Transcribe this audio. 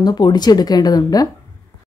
ഒന്ന് പൊടിച്ചെടുക്കേണ്ടതുണ്ട്.